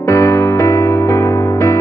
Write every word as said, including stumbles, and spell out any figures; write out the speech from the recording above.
(no speech)